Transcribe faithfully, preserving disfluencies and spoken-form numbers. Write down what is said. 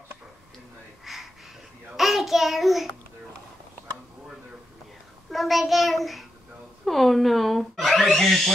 Again. Mom, again. Oh no.